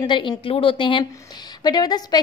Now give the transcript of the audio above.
अंदर इंक्लूड होते हैं। Whatever the.